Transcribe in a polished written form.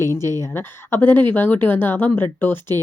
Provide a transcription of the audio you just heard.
Clean ചെയ്യുകയാണ്. അപ്പോൾ തന്നെ വിവാൻകുട്ടി വന്ന് അവൻ ബ്രെഡ് ടോസ്റ്റ്.